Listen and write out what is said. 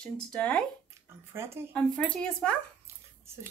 Today. I'm Freddie. I'm Freddie as well. So.